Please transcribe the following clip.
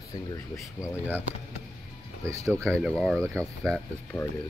Fingers were swelling up. They still kind of are. Look how fat this part is.